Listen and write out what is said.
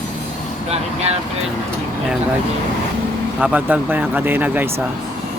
Bakit nga ng presyo? Ayan guys. Papalitan pa yung kadena guys ha.